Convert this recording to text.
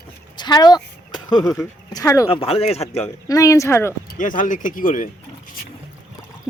ছাড়ো ছাড়ো। না, ভালো জায়গায় ছাড়তে হবে। না, এখানে ছাড়ো। এখানে ছাড়লে কি করবে?